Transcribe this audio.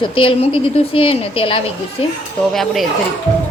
તો તેલ મૂકી દીધું છે અને તેલ આવી ગયું છે. તો હવે આપણે જરીક.